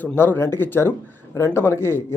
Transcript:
ఉంటున్నారు, రెంట్కి ఇచ్చారు. రెంట్ మనకి.